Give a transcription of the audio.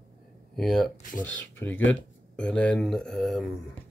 Yeah, that's pretty good. And then